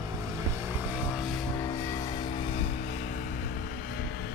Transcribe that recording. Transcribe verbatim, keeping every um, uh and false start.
(no speech)